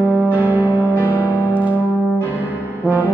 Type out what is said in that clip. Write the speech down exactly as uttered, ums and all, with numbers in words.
(no speech)